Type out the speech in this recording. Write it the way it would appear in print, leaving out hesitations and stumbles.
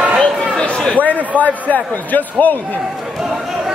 Hold position. 25 seconds, just hold him.